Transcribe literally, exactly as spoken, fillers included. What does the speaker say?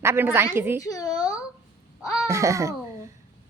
นับเป็นภาษาอังกฤษสิ One, two, oh.